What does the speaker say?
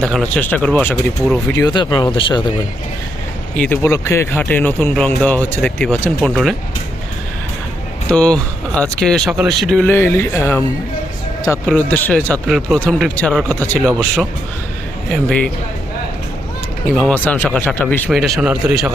দেখানোর চেষ্টা করবো। আশা করি পুরো ভিডিওতে আপনারা আমাদের সাথে থাকবেন। ঈদ উপলক্ষে ঘাটে নতুন রং দেওয়া হচ্ছে, দেখতেই পাচ্ছেন পন্টনে। তো আজকে সকালের শিডিউলে চাঁদপুরের উদ্দেশ্যে চাঁদপুরের প্রথম ট্রিপ ছাড়ার কথা ছিল অবশ্য। এমভি ইমাম হাসান সকাল 7টা 20 মিনিটে, সোনারতরী সকাল।